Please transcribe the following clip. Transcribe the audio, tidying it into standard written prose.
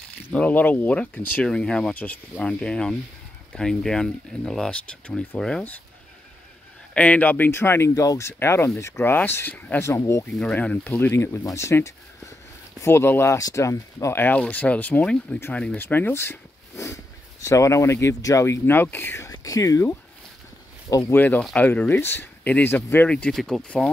Not a lot of water considering how much has run down, came down in the last 24 hours. And I've been training dogs out on this grass as I'm walking around and polluting it with my scent for the last hour or so this morning. I've been training the spaniels. So I don't want to give Joey no cue of where the odour is. It is a very difficult find.